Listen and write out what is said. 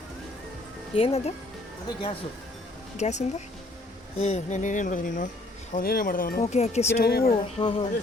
ಏನದು? ಅದೇ ಗ್ಯಾಸು. ಗ್ಯಾಸಿಂದ? ಏ, ನೀನೇನು ನೋಡಿದೆ ನೀನು? ಅವನೇನೇ ಮಾಡ್ದ ಅವನು? ಓಕೆ, ಸ್ಟವ್, ಹಾಂ.